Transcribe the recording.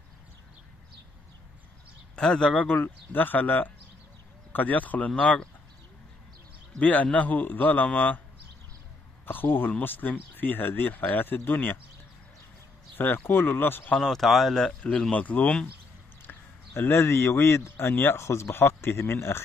هذا الرجل قد يدخل النار بأنه ظلم أخوه المسلم في هذه الحياة الدنيا. فيقول الله سبحانه وتعالى للمظلوم الذي يريد أن يأخذ بحقه من أخيه.